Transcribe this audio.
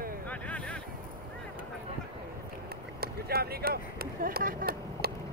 Good job, Nico.